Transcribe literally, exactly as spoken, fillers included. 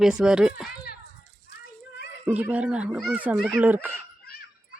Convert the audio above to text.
பேசுவார். இங்கே பாருங்க, அங்கே போய் சந்தைக்குள்ளே இருக்கு.